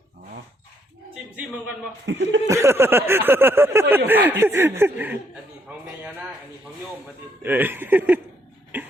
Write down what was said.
อ๋อ ซิมมึงกันบ่ อันนี้ของแม่ยานาคอันนี้ของโยมมาดิ เอ้ย